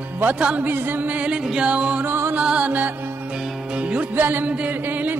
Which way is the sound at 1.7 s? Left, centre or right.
Right.